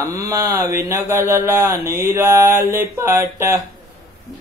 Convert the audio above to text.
అమ్మ వినగలరా నీలాలి పాట.